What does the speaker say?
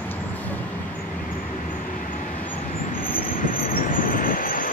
(no speech)